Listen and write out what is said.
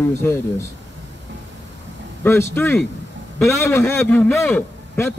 His head is. Verse 3. But I will have you know that